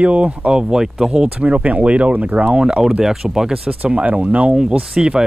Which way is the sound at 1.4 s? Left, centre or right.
Right.